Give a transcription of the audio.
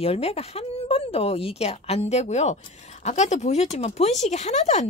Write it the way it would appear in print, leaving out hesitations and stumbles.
열매가 한 번도 이게 안 되고요. 아까도 보셨지만 번식이 하나도 안.